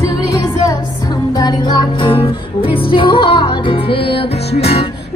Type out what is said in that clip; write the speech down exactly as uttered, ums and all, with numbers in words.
To deserve somebody like you. It's too hard to tell the truth.